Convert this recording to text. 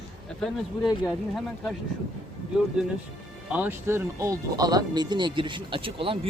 Efendimiz buraya geldiğinde hemen karşıda şu gördüğünüz ağaçların olduğu alan Medine'ye girişin açık olan büyük